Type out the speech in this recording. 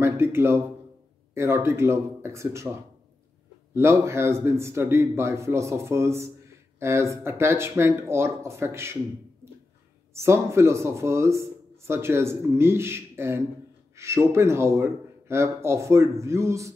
Romantic love, erotic love, etc. Love has been studied by philosophers as attachment or affection. Some philosophers, such as Nietzsche and Schopenhauer, have offered views.